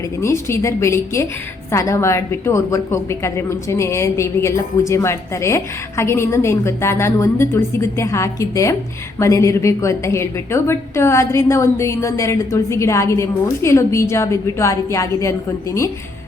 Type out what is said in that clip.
ಮಾಡಿದ್ದೀನಿ. ಶ್ರೀಧರ್ ಬೆಳಿಗ್ಗೆ ಸ್ನಾನ ಮಾಡಿಬಿಟ್ಟು ಅವ್ರ ವರ್ಕ್ ಹೋಗ್ಬೇಕಾದ್ರೆ ಮುಂಚೆನೆ ದೇವರಿಗೆಲ್ಲ ಪೂಜೆ ಮಾಡ್ತಾರೆ. ಹಾಗೇನೆ ಇನ್ನೊಂದೇನು ಗೊತ್ತಾ, ನಾನು ಒಂದು ತುಳಸಿ ಗುತ್ತೆ ಹಾಕಿದ್ದೆ ಮನೇಲಿ ಇರಬೇಕು ಅಂತ ಹೇಳಿಬಿಟ್ಟು. ಬಟ್ ಅದರಿಂದ ಇನ್ನೊಂದೆರಡು ತುಳಸಿ ಗಿಡ ಆಗಿದೆ. ಮೋಸ್ಟ್ಲಿ ಎಲ್ಲೋ ಬೀಜ ಬಿದ್ಬಿಟ್ಟು ಆ ರೀತಿ ಆಗಿದೆ ಅನ್ಕೊಂತೀನಿ.